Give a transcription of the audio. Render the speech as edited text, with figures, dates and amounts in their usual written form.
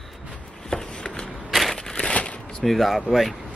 Let's move that out of the way.